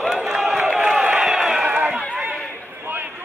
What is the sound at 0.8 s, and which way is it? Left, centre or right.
Crowd, centre.